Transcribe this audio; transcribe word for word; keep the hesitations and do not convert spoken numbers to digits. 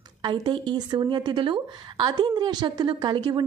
అయితే ఈ శూన్యతిథులు అతీంద్రియ శక్తులు కలిగి.